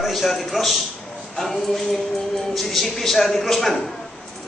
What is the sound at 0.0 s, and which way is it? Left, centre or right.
Speech, centre.